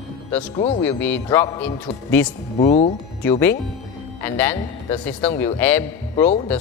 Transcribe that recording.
The screw will be dropped into this blue tubing, and then the system will air blow the